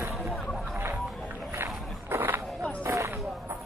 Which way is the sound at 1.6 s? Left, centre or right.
Right.